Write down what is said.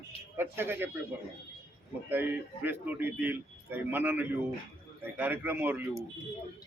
प्रत्येकाच्या पेपरला. मग काही प्रेस नोट येतील, काही मनानं लिहू, काही कार्यक्रमावर लिहू.